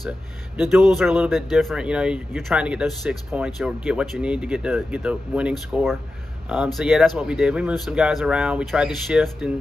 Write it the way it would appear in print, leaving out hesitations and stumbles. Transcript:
The duels are a little bit different. You know, you're trying to get those 6 points or get what you need to get the winning score. So yeah, that's what we did. We moved some guys around. We tried to shift and